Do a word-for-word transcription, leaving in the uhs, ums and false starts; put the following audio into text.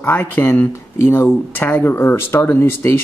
I can, you know, tag or start a new station.